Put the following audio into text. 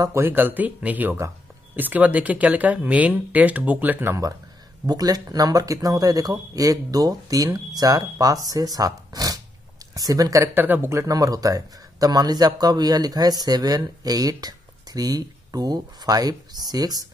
कोई गलती नहीं होगा। इसके बाद देखिए क्या लिखा है, main test booklet number. Booklet number कितना होता है देखो, 1 2 3 4 5 6 7, 7 कैरेक्टर का बुकलेट नंबर होता है। तो मान लीजिए आपका यह लिखा है 7 8 3 2 5 6।